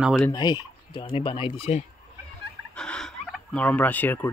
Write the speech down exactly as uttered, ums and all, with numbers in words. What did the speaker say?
বনাবলৈ নাই, সেইটো কাৰণে বনাই দিছে। মৰম পৰা শ্বেয়াৰ কৰি।